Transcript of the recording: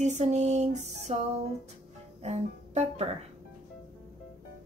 Seasoning, salt, and pepper.